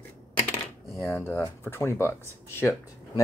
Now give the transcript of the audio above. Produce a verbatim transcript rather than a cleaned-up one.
And uh, for twenty bucks, shipped.